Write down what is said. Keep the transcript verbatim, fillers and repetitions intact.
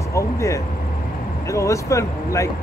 Out there. It always felt like.